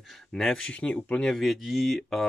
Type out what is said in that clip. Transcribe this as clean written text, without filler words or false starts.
Ne všichni úplně vědí,